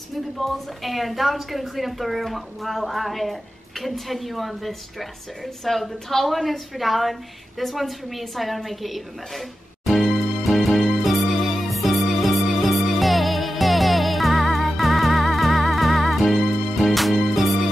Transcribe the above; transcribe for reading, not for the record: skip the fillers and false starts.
Smoothie bowls, and Dallin's gonna clean up the room while I continue on this dresser. So the tall one is for Dallin, this one's for me, so I gotta make it even better.